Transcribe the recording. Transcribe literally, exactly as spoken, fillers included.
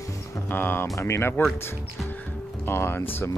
Um, I mean, I've worked on some